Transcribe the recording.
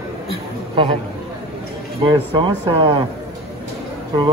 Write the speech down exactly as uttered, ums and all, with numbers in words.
Pues vamos a probar.